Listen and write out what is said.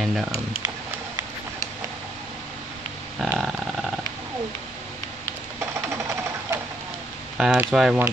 And that's why I want.